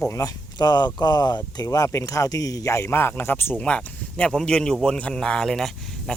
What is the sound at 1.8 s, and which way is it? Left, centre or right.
Speech, left.